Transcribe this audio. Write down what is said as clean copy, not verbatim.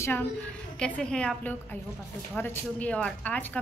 शाम, कैसे हैं आप लोग? I hope आप लोग बहुत अच्छे होंगे। और आज का